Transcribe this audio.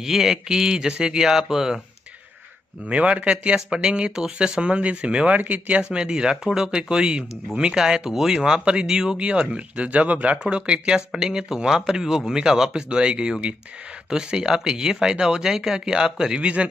ये है कि जैसे कि आप मेवाड़ का इतिहास पढ़ेंगे तो उससे संबंधित मेवाड़ के इतिहास में यदि राठौड़ों की कोई भूमिका है तो वो ही वहाँ पर ही दी होगी, और जब आप राठौड़ों का इतिहास पढ़ेंगे तो वहाँ पर भी वो भूमिका वापस दोहराई गई होगी। तो इससे आपका ये फ़ायदा हो जाएगा कि आपका रिवीजन।